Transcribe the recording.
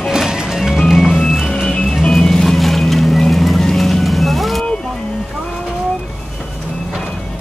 Oh my God.